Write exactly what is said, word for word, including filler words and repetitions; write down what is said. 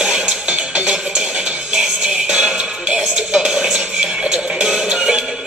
Right, let me tell it, nasty, nasty boys. I don't mean a thing.